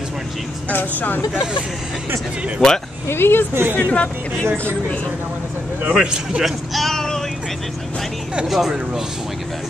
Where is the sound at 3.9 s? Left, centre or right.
Left.